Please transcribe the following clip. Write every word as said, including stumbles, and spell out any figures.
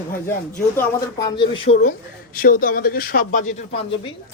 ভাইজান, যেহেতু আমাদের পাঞ্জাবি শোরুম, সেহেতু আমাদেরকে সব বাজেটের পাঞ্জাবি।